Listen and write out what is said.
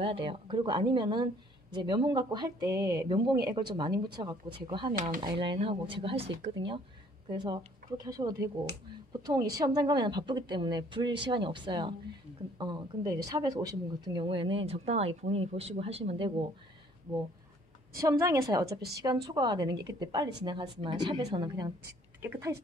돼요. 그리고 아니면은 이제 면봉 갖고 할 때 면봉에 액을 좀 많이 묻혀갖고 제거하면 아이라인하고 제거할 수 있거든요. 그래서 그렇게 하셔도 되고, 보통 이 시험장 가면 바쁘기 때문에 불 시간이 없어요. 근데 이제 샵에서 오신 분 같은 경우에는 적당하게 본인이 보시고 하시면 되고, 뭐 시험장에서 어차피 시간 초과되는 게 있기 때문에 빨리 진행하지만 샵에서는 그냥 깨끗하게.